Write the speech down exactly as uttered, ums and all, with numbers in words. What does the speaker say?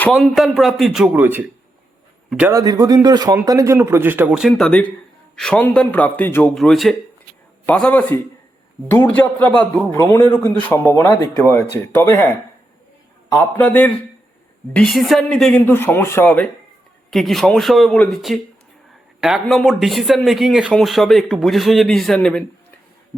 সন্তান প্রাপ্তির যোগ রয়েছে। যারা দীর্ঘদিন ধরে সন্তানের জন্য প্রচেষ্টা করছেন, তাদের সন্তান প্রাপ্তির যোগ রয়েছে। পাশাপাশি দূরযাত্রা বা দূরভ্রমণেরও কিন্তু সম্ভাবনা দেখতে পাওয়া যাচ্ছে। তবে হ্যাঁ, আপনাদের ডিসিশান নিতে কিন্তু সমস্যা হবে। কী কী সমস্যা হবে বলে দিচ্ছি। এক নম্বর, ডিসিশান মেকিংয়ে সমস্যা হবে, একটু বুঝে সুঝে ডিসিশান নেবেন।